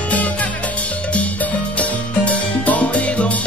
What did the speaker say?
Oído.